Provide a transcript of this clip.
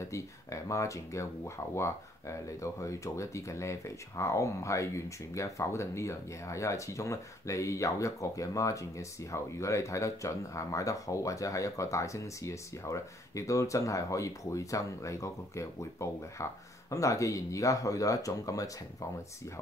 一啲margin 嘅戶口啊，嚟到去做一啲嘅 leverage 嚇。我唔係完全嘅否定呢樣嘢嚇，因為始終咧你有一個嘅 margin 嘅時候，如果你睇得準嚇，買得好，或者係一個大升市嘅時候咧，亦都真係可以倍增你嗰個嘅回報嘅嚇。咁但係既然而家去到一種咁嘅情況嘅時候，